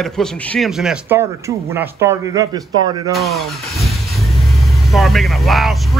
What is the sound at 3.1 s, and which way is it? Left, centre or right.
A man's voice, centre.